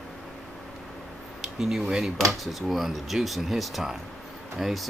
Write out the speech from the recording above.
He knew any boxers were on the juice in his time. And he